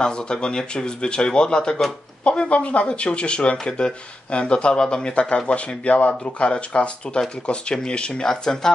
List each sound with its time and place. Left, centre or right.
0.0 s speech: centre